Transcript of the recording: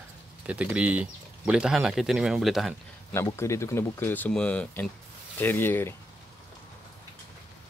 Kategori boleh tahan lah, kereta ni memang boleh tahan. Nak buka dia tu kena buka semua interior ni.